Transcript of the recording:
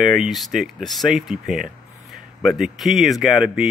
You stick the safety pin. But the key has got to be